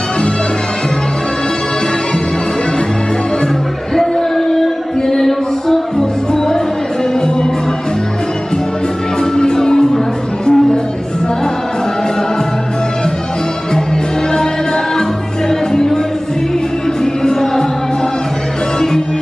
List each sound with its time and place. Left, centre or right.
3.9 s music: centre; by 7.4 s left
9.2 s music: left
15.7 s a sound: centre
17.0 s music: left